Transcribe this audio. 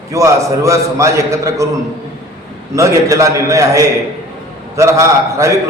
किंवा सर्व समाज एकत्र करून न घेतलेला निर्णय आहे, तर हा ठराविक.